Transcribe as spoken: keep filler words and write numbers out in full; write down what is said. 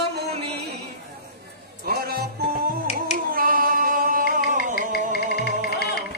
ମୁନି କର ପୁଅ।